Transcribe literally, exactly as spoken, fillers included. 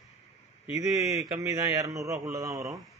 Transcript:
இது கம்மி தான், இரநூறுவாக்குள்ளே தான் வரும்.